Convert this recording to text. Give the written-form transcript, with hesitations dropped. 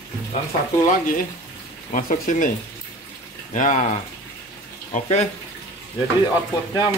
Dan satu lagi masuk sini. Ya, oke. Jadi outputnya.